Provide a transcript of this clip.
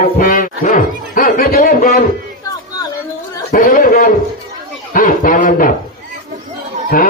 เคเนาะอ่ะใครจะเริ่มก่อน ใครจะเริ่มก่อน อ่ะตามลำดับ